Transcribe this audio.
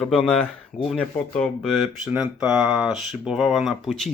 Robione głównie po to, by przynęta szybowała na płyciznę.